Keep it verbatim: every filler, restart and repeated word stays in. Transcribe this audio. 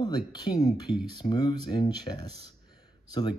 The king piece moves in chess. So the